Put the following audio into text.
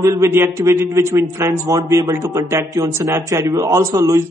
Will be deactivated, which means friends won't be able to contact you on Snapchat. You will also lose